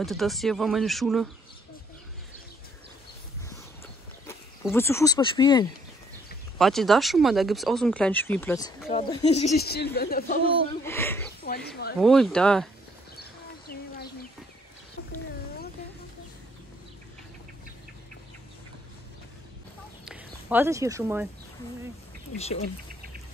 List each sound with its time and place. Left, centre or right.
0.0 s speech: centre
4.3 s speech: centre
6.6 s speech: centre; by 9.6 s left
9.6 s a woman's voice: left
10.7 s speech: centre
11.4 s a woman's voice: left
12.0 s speech: centre
13.1 s a sound: left
20.1 s speech: centre
22.3 s speech: left